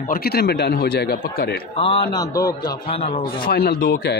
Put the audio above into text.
और कितने में डन हो जाएगा पक्का रेट? हाँ ना, 2 का फाइनल होगा। फाइनल 2 का है।